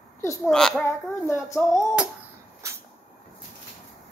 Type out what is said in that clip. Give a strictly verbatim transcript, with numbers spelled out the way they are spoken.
Just want a cracker and that's all.